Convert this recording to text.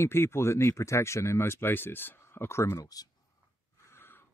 People that need protection in most places are criminals.